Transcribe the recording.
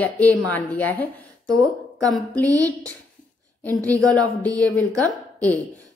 ए मान लिया है, तो complete integral of dA will come a.